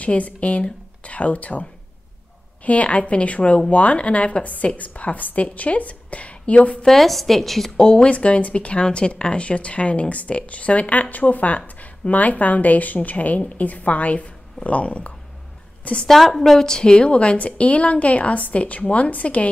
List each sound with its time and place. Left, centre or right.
0.0 s speech: left
6.9 s a woman's voice: centre
7.7 s a woman's voice: left
16.1 s speech: centre; by 19.5 s left